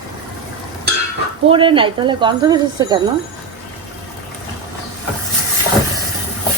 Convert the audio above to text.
পড়ে নাই, তাহলে গন্ধ বেরোচ্ছে কেন?